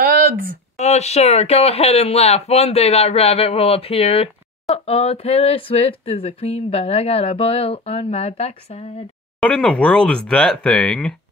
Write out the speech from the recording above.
Ads. Oh, sure, go ahead and laugh. One day that rabbit will appear. Oh, Taylor Swift is a queen, but I got a boil on my backside. What in the world is that thing?